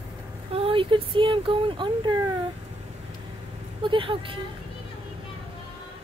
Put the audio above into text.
Oh, you can see him going under. Look at how cute.